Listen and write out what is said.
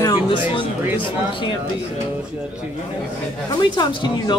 This one can't be. How many times can you